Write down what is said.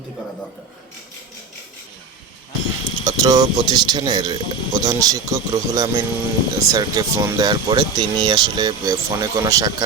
করা দরকার। অত্র প্রতিষ্ঠানের প্রধান শিক্ষক রুহুল আমিন স্যারকে ফোন দেওয়ার পরে তিনি আসলে ফোনে কোনো সাক্ষাৎ।